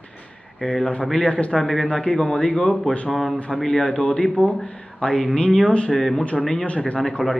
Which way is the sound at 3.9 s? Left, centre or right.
Left.